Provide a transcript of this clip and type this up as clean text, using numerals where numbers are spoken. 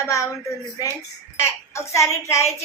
బాగుంటుంది ఫ్రెండ్స్. ఒకసారి ట్రై.